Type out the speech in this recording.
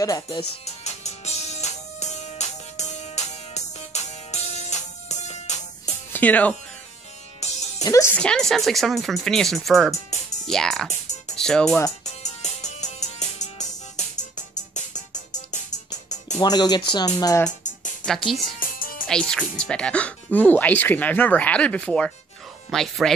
Good at this. You know? And this kind of sounds like something from Phineas and Ferb. Yeah. So, you want to go get some, duckies? Ice cream is better. Ooh, ice cream. I've never had it before. My friend.